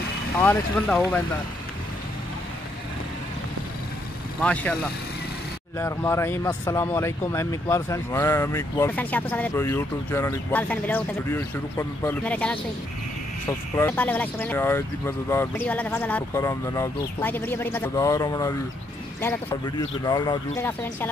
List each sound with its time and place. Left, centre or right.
0.4 s speech: centre
4.4 s speech: centre
5.8 s speech: centre